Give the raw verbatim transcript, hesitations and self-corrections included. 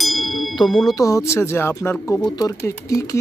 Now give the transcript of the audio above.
তো মূলত হচ্ছে যে আপনার কবুতরকে কি কি